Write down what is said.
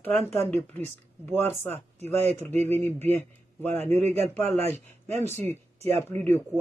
30 ans de plus, boire ça, tu vas être devenu bien. Voilà, ne regarde pas l'âge, même si tu as plus de quoi.